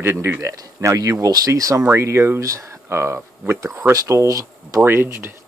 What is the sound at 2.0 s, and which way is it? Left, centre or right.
Speech, right.